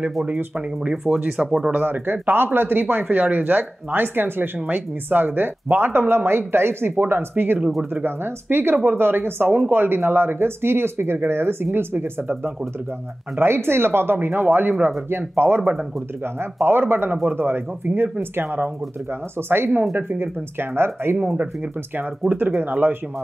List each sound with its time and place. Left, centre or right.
1.0 s speech: centre
1.7 s speech: right
7.0 s speech: right
13.4 s speech: right
20.0 s speech: right
21.9 s speech: right